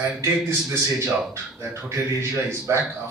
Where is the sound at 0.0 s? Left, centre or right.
Right.